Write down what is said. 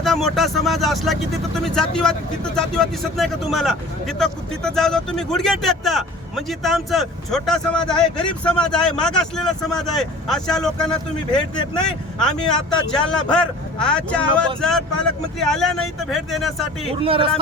मोठा समाज असला की तिथं तुम्ही जातीवाद, तिथं जातीवाद दिसत नाही का तुम्हाला? तिथं तिथं जाऊ जाऊ तुम्ही गुडघे टेकता. म्हणजे इथं आमचं छोटा समाज आहे, गरीब समाज आहे, मागासलेला समाज आहे, अशा लोकांना तुम्ही भेट देत नाही. आम्ही आता जालनाभर आजच्या आवाज जर पालकमंत्री आल्या नाही तर भेट देण्यासाठी तर.